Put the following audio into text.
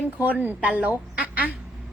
คนตลกอะอะ